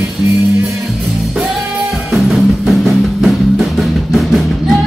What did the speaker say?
No.